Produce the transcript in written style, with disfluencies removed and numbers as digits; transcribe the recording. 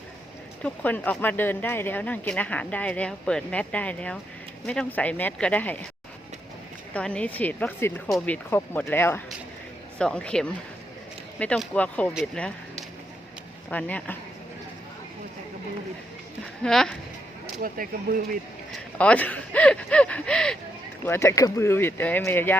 ทุกคนออกมาเดินได้แล้วนั่งกินอาหารได้แล้ว เปิดแมสได้แล้ว ไม่ต้องใส่แมสก็ได้ ตอนนี้ฉีดวัคซีนโควิดครบหมดแล้วสองเข็ม ไม่ต้องกลัวโควิดแล้ว ตอนเนี้ย กลัวแต่กระบือวิด ฮะ กลัวแต่กระบือวิด อ๋อ กลัวแต่กระบือวิดไหมเมย่า